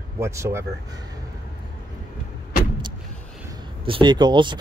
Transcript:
whatsoever. This vehicle also